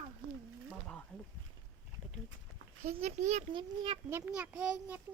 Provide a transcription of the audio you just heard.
เบาๆนะลูก ไปดู เงียบเงียบเงียบเงียบเงียบเงียบเพลงเงียบ.